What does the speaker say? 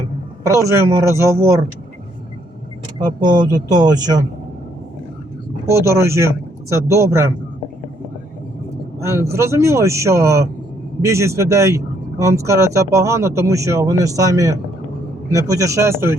Продовжуємо разговор по поводу того, що подорожі — це добре. Зрозуміло, що більшість людей вам скаже, це погано, тому що вони ж самі не путешествують.